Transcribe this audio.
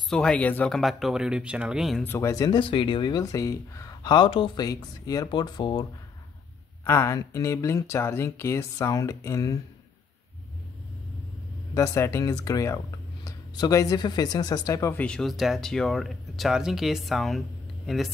So hi guys, welcome back to our YouTube channel again. So guys, in this video we will see how to fix AirPods 4 and enabling charging case sound in the setting is gray out. So guys, if you're facing such type of issues that your charging case sound in the